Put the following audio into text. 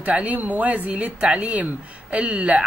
تعليم موازي للتعليم.